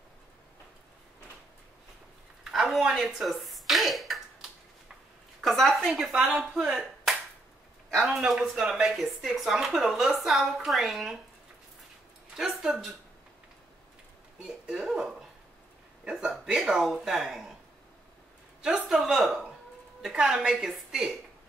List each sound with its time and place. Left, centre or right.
2.5 s a sound: centre
7.9 s speech: centre
12.4 s speech: centre
14.4 s speech: centre
18.6 s speech: centre